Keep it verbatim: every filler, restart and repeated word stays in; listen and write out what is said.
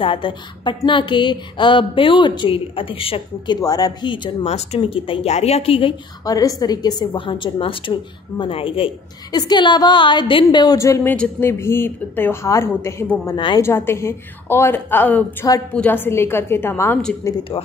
साथ पटना के बेऊर जेल अधीक्षक के द्वारा भी जन्माष्टमी की तैयारियां की गई और इस तरीके से वहां जन्माष्टमी मनाई गई। इसके अलावा आए दिन बेऊर जेल में जितने भी त्यौहार होते हैं वो मनाए जाते हैं और छठ पूजा से लेकर के तमाम जितने भी त्यौहार।